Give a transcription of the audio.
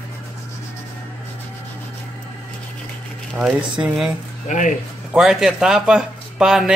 Aí sim, hein? Aí. Quarta etapa, panela.